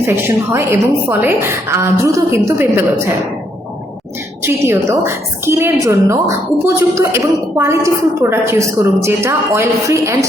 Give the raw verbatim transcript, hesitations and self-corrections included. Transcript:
Infection হয় এবং ফলে আহ, দ্রুত কিন্তু পিম্পল ওঠে। তৃতীয়ত, স্কিনের জন্য উপযুক্ত এবং qualityful product use করুন, যেটা oil free and.